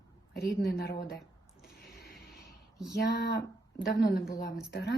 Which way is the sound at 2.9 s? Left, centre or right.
Left.